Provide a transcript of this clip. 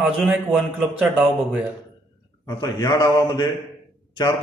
अजून एक वन क्लबचा डाव बघूया. आता या डावामध्ये चार.